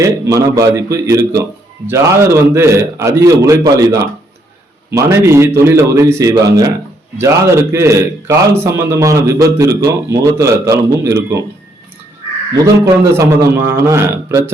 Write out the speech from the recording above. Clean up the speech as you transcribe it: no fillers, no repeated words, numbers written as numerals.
மன பாதிப்பு இருக்கும். ஜாதகர் அதிக உழைப்பாளி தான். மனைவி தொழில உதவி செய்வாங்க. ஜாதகருக்கு கால் சம்பந்தமான விபத்து இருக்கும். முகத்துல தழும்பும் இருக்கும். முதல் குழந்தை சம்பந்தமான பிரச்சனை.